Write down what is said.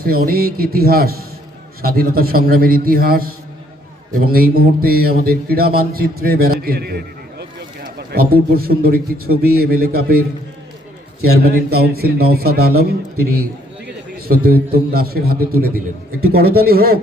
অনেক ইতিহাস, স্বাধীনতা সংগ্রামের ইতিহাস, এবং এই মুহূর্তে আমাদের ক্রীড়া মানচিত্রে বেড়া কেন্দ্র। অপূর্ব সুন্দর একটি ছবি। এমএলএ কাপের chairman in council Naushad Alam, তিনি শ্রদ্ধেয় উত্তম দাসের হাতে তুলে দিলেন। একটু করতালি হোক।